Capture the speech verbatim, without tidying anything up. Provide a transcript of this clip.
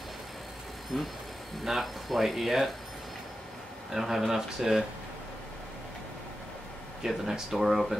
Hmm? Not quite yet. I don't have enough to get the next door open.